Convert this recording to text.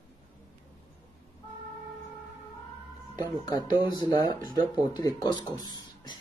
Dans le 14, là, je dois porter les coscos.